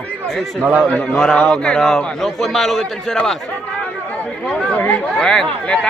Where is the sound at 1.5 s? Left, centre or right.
Centre.